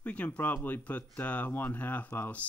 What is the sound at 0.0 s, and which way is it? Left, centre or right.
Speech, centre.